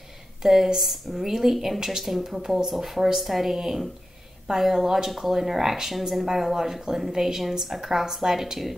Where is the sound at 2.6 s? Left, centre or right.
Centre.